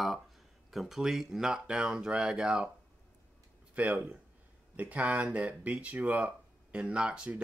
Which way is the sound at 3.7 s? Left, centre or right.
Right.